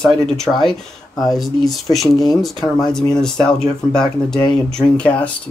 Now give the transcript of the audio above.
Excited to try is these fishing games. Kind of reminds me of the nostalgia from back in the day and Dreamcast.